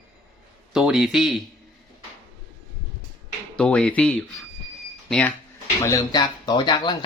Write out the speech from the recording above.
ตู้ DC ตู้ AC เนี่ยมาเริ่มจากต่อจากหลัง